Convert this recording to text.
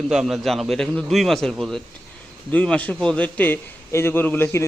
কিন্তু আমরা জানাবো। এটা কিন্তু 2 মাসের প্রজেক্ট। 2 মাসের প্রজেক্টে এই যে গরুগুলো কিনে।